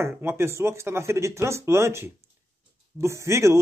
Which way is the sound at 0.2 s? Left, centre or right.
Right.